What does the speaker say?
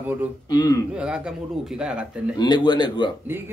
Mũndũ nĩ wega anga mũndũ gũkĩgayaga tene. Nĩguo. Ningĩ.